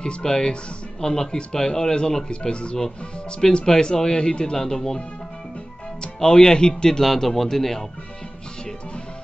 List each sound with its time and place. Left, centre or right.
0.2 s speech: centre
3.3 s speech: centre
6.2 s speech: centre